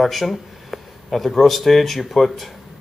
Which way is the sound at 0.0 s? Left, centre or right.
Centre.